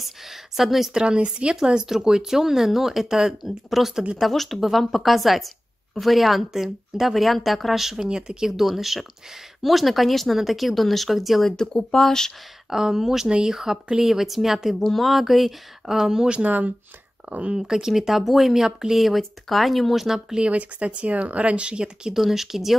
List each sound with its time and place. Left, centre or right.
0.0 s a sound: centre
0.9 s speech: right
1.6 s speech: centre
8.1 s speech: centre
8.5 s speech: centre
11.4 s speech: centre
12.6 s speech: centre
13.3 s speech: centre
15.9 s speech: centre
16.4 s speech: right
17.3 s speech: right
17.6 s speech: centre
20.3 s speech: right
22.1 s speech: centre